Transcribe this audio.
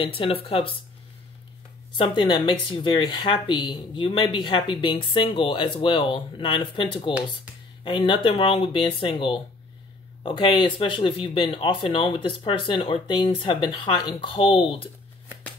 And Ten of Cups, something that makes you very happy. You may be happy being single as well. Nine of Pentacles. Ain't nothing wrong with being single. Okay, especially if you've been off and on with this person or things have been hot and cold.